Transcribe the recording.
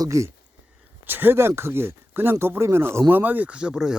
크기, 최대한 크기. 그냥 둬버리면 어마어마하게 커져 버려요.